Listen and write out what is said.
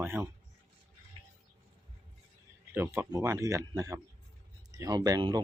อยเฮา เริ่มฟักเมื่อวานคือกันนะครับ ที่เฮาแบ่งลง